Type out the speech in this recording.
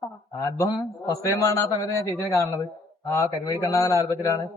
Album first ടൈമാണ് ആ സമയത്ത് ഞാൻ ചേച്ചിനെ കാണുന്നത്. ആ കരിമിഴി കണ്ണാ ആൽബത്തിലാണ്.